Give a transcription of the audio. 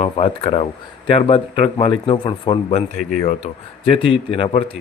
વાત કરાવું. ત્યારબાદ ટ્રક માલિકનો પણ ફોન બંધ થઈ ગયો હતો, જેથી તેના પરથી.